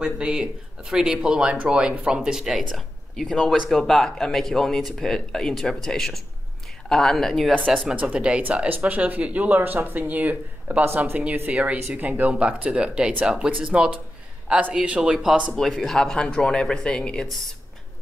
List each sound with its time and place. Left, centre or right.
0.0 s speech: centre
7.8 s speech: right
15.5 s speech: centre